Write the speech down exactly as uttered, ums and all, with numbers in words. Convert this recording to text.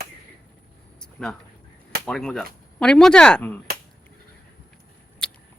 না, অনেক মজা। অনেক মজা। হুম।